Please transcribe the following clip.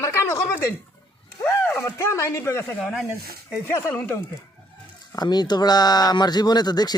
আমার কাম করবে দিন। আমার তে নাই নিবে গেছে গা নাই এই ফেসাল হুনতে হুনতে। আমি তো বড়া আমার জীবনে তো দেখছি।